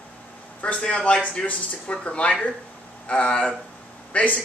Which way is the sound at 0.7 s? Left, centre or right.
Centre.